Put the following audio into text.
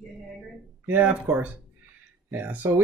Yeah, of course. Yeah, so